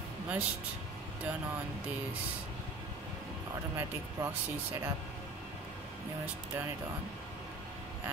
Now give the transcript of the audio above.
Must turn on this automatic proxy setup. You must turn it on.